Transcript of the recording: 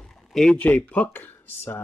AJ Puk,